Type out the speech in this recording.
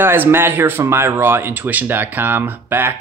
Guys, Matt here from myrawintuition.com, back